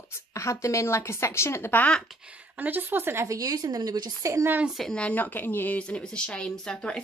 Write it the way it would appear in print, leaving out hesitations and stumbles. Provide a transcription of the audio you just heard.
I had them in like a section at the back, and I just wasn't ever using them. They were just sitting there and sitting there, not getting used, and it was a shame. So I thought if